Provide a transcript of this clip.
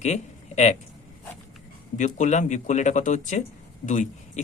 1 বিয়োগ করলাম, বিয়োগ করলে এটা কত হচ্ছে? 2।